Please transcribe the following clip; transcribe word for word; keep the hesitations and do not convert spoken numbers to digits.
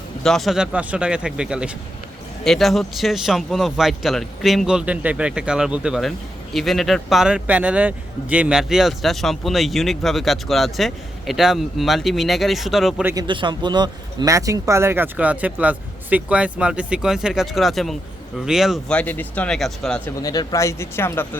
দশ হাজার পাঁচশো টাকায় থাকবে কালেকশন। এটা হচ্ছে সম্পূর্ণ white colour, cream golden টাইপের একটা কালার বলতে পারেন। ইভেন এটার পাড়ের প্যানেলের যে ম্যাটেরিয়ালসটা সম্পূর্ণ ইউনিকভাবে কাজ করা আছে। এটা মাল্টি মিনাকারি সুতার উপরে কিন্তু সম্পূর্ণ ম্যাচিং পার্লের কাজ করা আছে, plus sequence, multi সিকোয়েন্সের কাজ করা আছে এবং রিয়েল হোয়াইট স্টোনের কাজ করা আছে। এবং এটার প্রাইস দিচ্ছি আমরা আপনাদের।